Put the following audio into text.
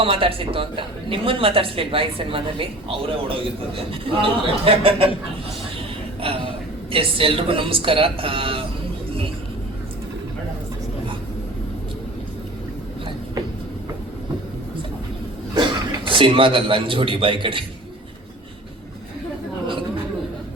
ಮಾತಾಡ್ಸಿತ್ತು ಅಂತ. ನಿಮ್ಮನ್ ಮಾತಾಡ್ಸ್ಲಿಲ್ವಾ ಈ ಸಿನಿಮಾದಲ್ಲಿ? ಅವರೇ ಓಡೋಗಿರ್ತದೆ. ಎಸ್, ಎಲ್ರಿಗೂ ನಮಸ್ಕಾರ. ಸಿನಿಮಾದಲ್ಲಿ ನನ್ ಜೋಡಿ ಬಾಯಿ ಕಡೆ.